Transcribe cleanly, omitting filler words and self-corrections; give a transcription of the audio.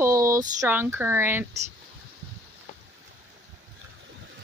Poles, strong current.